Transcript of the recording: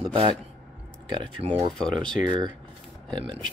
The back, got a few more photos here. Him in his